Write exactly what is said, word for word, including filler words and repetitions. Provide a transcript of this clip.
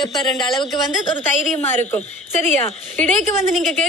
ரெண்டு அளவுக்கு வந்து ஒரு தைரியமா இருக்கும். சரியா? இடைக்கு வந்து நீங்க.